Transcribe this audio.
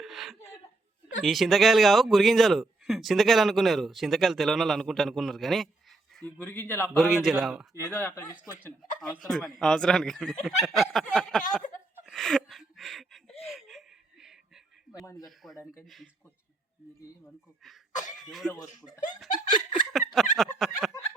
ఈ చింతకాయలు కావు, గురిగింజలు. చింతకాయలు అనుకున్నారు, చింతకాయలు తెలియని వాళ్ళు అనుకుంటే అనుకున్నారు కానీ ఈ గురిగింజలు గురిగింజలు. ఏదో అట్లా తీసుకొచ్చిన అవసరమని. అవసరానికి. మని కట్టుకోవడానికి అని తీసుకొచ్చిన. మీరు ఏమనుకోకు, దేవుడ పోసుకుంటా.